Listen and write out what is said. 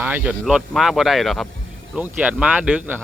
จนรถมาบ่ได้หรอกครับลุงเกียรติมาดึกนะครับ